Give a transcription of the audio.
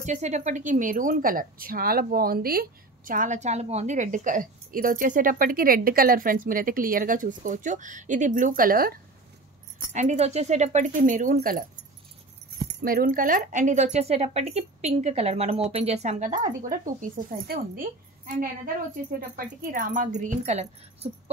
వచ్చేసేటప్పటికి maroon colour, చాలా బాగుంది, చాలా చాలా బాగుంది. ఇది వచ్చేసేటప్పటికి red colour friends, మీరైతే క్లియర్గా చూసుకోవచ్చు. ఇది blue colour and ఇది వచ్చేసేటప్పటికి maroon colour and ఇది వచ్చేసేటప్పటికి పింక్ కలర్. మనం ఓపెన్ చేసాం కదా, అది కూడా 2 పీసెస్ అయితే ఉంది. అండ్ అనదర్ వచ్చేసేటప్పటికి రామా green colour, super.